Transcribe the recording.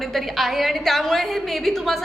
कोणीतरी आहे आणि त्यामुळे हे मे बी तुम्हाला.